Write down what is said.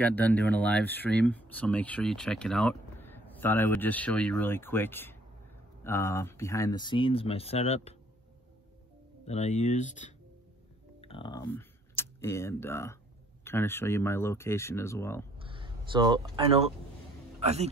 Got done doing a live stream, so make sure you check it out. Thought I would just show you really quick behind the scenes, my setup that I used, and kind of show you my location as well. So I think